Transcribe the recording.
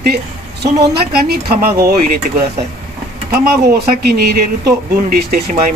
で、その中に卵を入れてください。卵を先に入れると分離してしまい